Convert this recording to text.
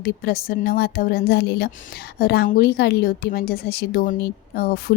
अगदी प्रसन्न वातावरण झालेलं. रांगोळी काढली होती, म्हणजेच अशी दोन्ही फुलं.